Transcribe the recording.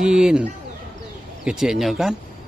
Keceknyo kan.